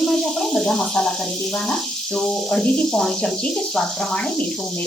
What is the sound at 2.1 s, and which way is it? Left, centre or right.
Speech, centre.